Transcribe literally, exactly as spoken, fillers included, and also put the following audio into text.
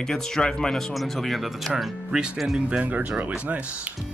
It gets drive minus one until the end of the turn. Restanding Vanguards are always nice.